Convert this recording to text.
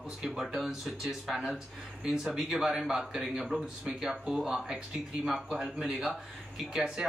उसके button, switches, panels, इन सभी के बारे में बात करेंगे हम लोग, जिसमें कि आपको XT3 में आपको हेल्प मिलेगा कि कैसे।